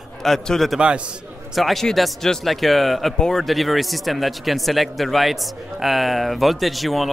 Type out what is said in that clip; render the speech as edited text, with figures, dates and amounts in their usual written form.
to the device? So actually that's just like a power delivery system that you can select the right voltage you want.